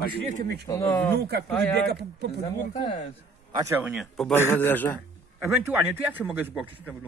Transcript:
Już nie chcę mieć wnuka, który biega po podwórku. A czemu nie? Po Belwederze. Ewentualnie to ja się mogę zgłosić na wnuka.